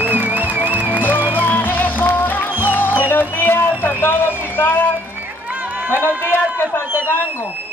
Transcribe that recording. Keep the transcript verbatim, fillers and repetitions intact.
Buenos días a todos y todas. Buenos días, Quetzaltenango.